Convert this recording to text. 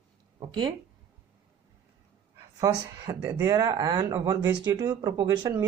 Okay, first there are and one vegetative propagation.